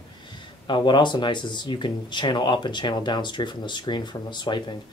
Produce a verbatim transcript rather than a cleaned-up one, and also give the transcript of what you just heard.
Uh, what also nice is you can channel up and channel down straight from the screen from swiping.